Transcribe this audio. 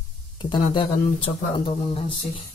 Kita nanti akan mencoba untuk mengasih.